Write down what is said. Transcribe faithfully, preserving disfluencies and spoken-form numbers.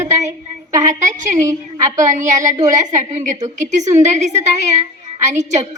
आहे. पाहता क्षणी आपण याला डोळ्यात साठवून घेतो. किती सुंदर दिसत आहे हा. आणि चक्क.